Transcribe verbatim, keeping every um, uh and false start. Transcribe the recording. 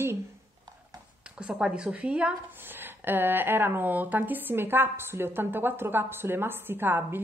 Questa qua di Sofia, eh, erano tantissime capsule, ottantaquattro capsule masticabili.